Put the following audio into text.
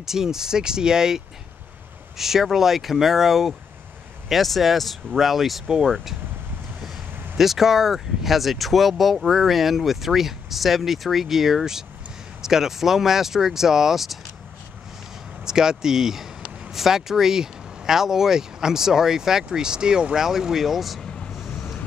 1968 Chevrolet Camaro SS Rally Sport. This car has a 12-bolt rear end with 373 gears. It's got a Flowmaster exhaust. It's got the factory steel rally wheels.